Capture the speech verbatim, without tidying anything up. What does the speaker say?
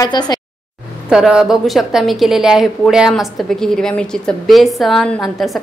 तर बघू शकता, मी केलेले आहे पोळ्या, मस्तपैकी हिरव्या मिरचीचं बेसन. नंतर.